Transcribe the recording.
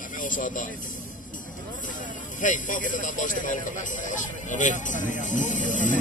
Me osataan. Hei, paukutetaan toistemme olkapäätä taas. No niin.